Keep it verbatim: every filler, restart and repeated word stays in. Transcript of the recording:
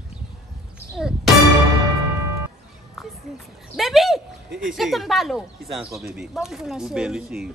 Baby! Eh, eh, chérie. Rete m pale w. Ki sa ankò, bébé? Bon, m di non, Ou belle, chérie.